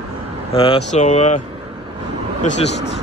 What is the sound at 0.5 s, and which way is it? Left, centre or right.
Speech, centre.